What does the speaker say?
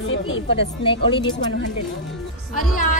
50 for the snake, only this 100.